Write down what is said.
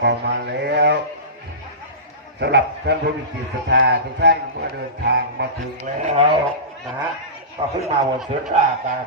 ก็มาแล้ว สำหรับท่านผู้มีจิตศรัทธาทุกท่านเมื่อเดินทางมาถึงแล้วนะฮะก็ขึ้นมาบนสวนราการ